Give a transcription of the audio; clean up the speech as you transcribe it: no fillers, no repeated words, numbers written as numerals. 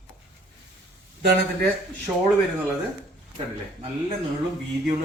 ഇതാണ് ഇതിന്റെ ഷോൾ വരുന്നുള്ളത്. കണ്ടില്ലേ, നല്ല നീളും വീതിയുള്ള.